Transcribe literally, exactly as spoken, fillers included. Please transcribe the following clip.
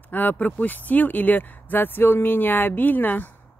пропустил или зацвел менее обильно.